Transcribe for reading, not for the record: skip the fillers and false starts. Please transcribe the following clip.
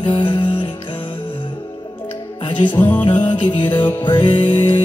I just wanna give you the praise.